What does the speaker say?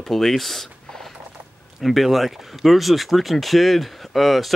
Police and be like, there's this freaking kid,